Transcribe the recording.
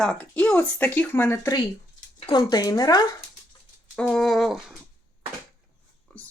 Так, і ось таких в мене три контейнера. О,